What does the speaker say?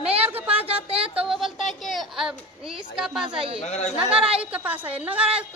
Mayor के पास जाते हैं तो वो बोलता है कि इसका पास आइए, नगर आयुक्त के पास आइए। नगर आयुक्त।